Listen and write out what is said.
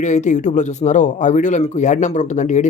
Video అయితే యూట్యూబ్లో చూస్తున్నారో ఆ వీడియోలో మీకు యాడ్ నెంబర్ ఉంటుందండి. ఏడి.